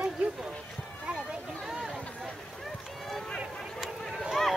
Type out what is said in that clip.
You.